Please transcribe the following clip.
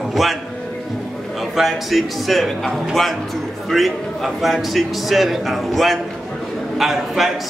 1, and 5, 6, 7, and 1, 2, 3, and 5, 6, 7, and 1, and 5,